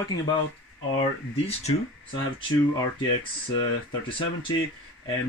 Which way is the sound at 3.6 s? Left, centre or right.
Centre.